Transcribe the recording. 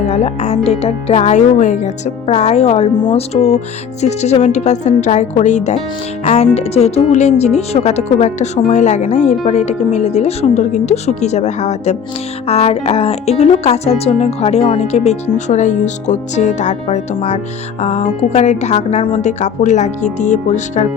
গেল। অ্যান্ড এটা ড্রাইও হয়ে গেছে, প্রায় অলমোস্ট ও 60-70% ড্রাই করেই দেয়। অ্যান্ড যেহেতু উলেন জিনিস, শোকাতে খুব একটা সময় লাগে না। এরপরে এটাকে মেলে দিলে সুন্দর কিন্তু শুকিয়ে যাবে হাওয়াতে। আর এগুলো কাচার জন্য ঘরে অনেকে baking soda use করছে, তারপরে তোমার কুকারের ঢাকনার মধ্যে কাপড় লাগিয়ে দিয়ে পরিষ্কার।